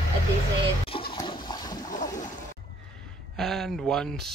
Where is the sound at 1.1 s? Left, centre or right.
Centre.